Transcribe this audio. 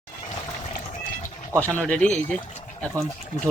কষানো রেডি। এই যে এখন।